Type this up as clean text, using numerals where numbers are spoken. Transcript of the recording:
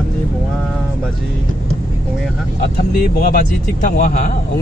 Attamni 5 baji ong·engaha. Attamni 5 baji tik-tak ong·aha.